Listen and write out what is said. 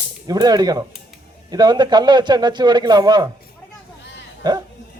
இப்படிதான் வெடிக்கணும். இதை வந்து கல்லை வச்சா நச்சு உடைக்கலாமா?